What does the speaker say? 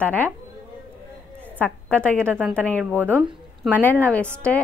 ಸಖತ್ತಾಗಿರುತ್ತೆ ಅಂತಲೇ ಹೇಳ್ಬೋದು. ಮನೇಲಿ ನಾವು ಎಷ್ಟೇ